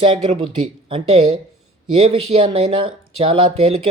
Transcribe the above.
కుశాగ్ర బుద్ధి అంటే ఏ విషయాన్నైనా చాలా తేలిక.